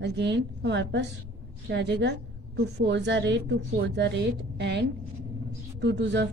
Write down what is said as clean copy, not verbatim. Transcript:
Again हमारे पास क्या आ जाएगा, 2 4 ज़ा 8, 2 4 ज़ा 8 एंड 2 2 ज़ा।